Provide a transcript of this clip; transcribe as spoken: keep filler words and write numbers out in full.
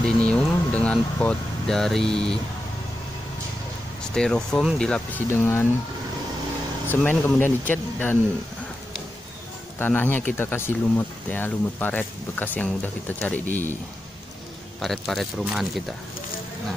Adenium dengan pot dari styrofoam dilapisi dengan semen, kemudian dicat, dan tanahnya kita kasih lumut ya, lumut paret bekas yang udah kita cari di paret-paret perumahan kita. Nah.